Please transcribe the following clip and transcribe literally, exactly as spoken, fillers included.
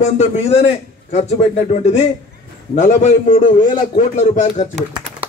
బంధు మీదనే ఖర్చు పెట్టినటువంటిది నలభై మూడు వేల కోట్ల రూపాయలు ఖర్చు పెట్టింది.